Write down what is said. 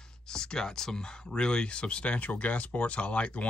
It's got some really substantial gas ports. I like the one.